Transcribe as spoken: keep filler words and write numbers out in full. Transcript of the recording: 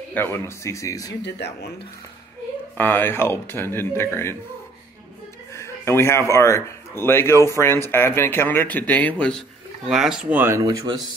That one was Cece's. You did that one. I helped and didn't decorate. And we have our Lego Friends Advent Calendar. Today was the last one, which was